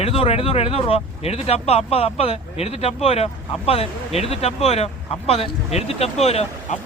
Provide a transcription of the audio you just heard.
700 700 700 രൂപ, 750 50 50, 750 രൂപ, 50, 750 രൂപ, 50, 750 രൂപ.